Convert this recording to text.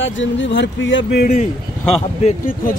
जिंदगी भर पिया बीड़ी, हाँ। अब बेटी खोज।